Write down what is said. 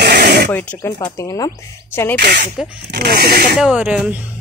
எங்கே போயிட்டுருக்குன்னு பார்த்தீங்கன்னா சென்னை போயிட்டுருக்கு. இங்கே கிட்டத்தட்ட ஒரு